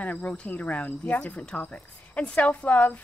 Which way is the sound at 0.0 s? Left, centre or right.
Left.